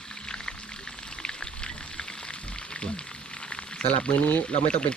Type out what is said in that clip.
สำหรับมื้อนี้เราไม่ต้องเป็น